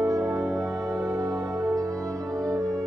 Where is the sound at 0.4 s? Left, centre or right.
Centre.